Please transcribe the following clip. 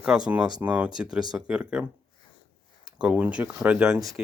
Заказ у нас на оці три сокирки. Колунчик радянський.